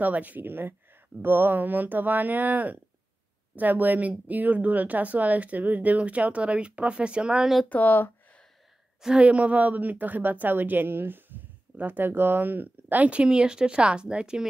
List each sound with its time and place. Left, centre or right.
0.0 s a woman's voice: right
7.7 s speech: left
9.2 s a woman's voice: right